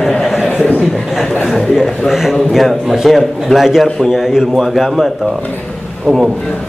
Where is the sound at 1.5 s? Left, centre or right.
Centre.